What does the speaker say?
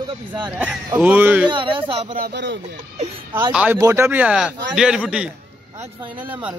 का पिज्जा आ रहा है। ओए। आ रहा है, साफ बराबर हो गया। आज बॉटम नहीं आया, 1.5 फुटी। आज फाइनल है हमारे।